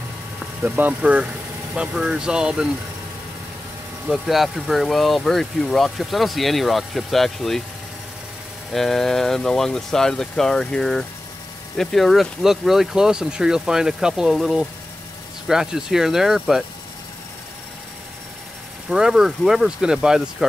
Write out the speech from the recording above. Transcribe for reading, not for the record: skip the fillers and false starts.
The bumper's all been looked after very well. Very few rock chips. I don't see any rock chips actually. And along the side of the car here, if you look really close, I'm sure you'll find a couple of little scratches here and there, but whoever's going to buy this car